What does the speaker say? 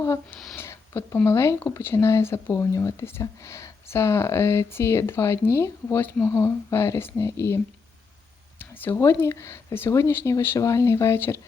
От помаленьку починає заповнюватися. За ці 2 дні, 8 вересня і сьогодні, за сьогоднішній вишивальний вечір,